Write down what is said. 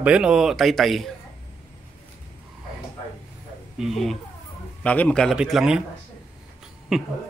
Ba yun o Taytay? Mm. Bagay, magkalapit lang yan.